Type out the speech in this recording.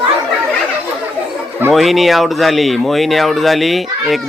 मोहिनी out झाली. मोहिनी out झाली. एक.